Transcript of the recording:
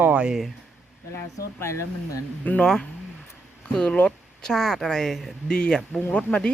อย เวลาซดไปแล้วมันเหมือน เนาะ คือรสชาติอะไรดีอ่ะปรุงรสมาดี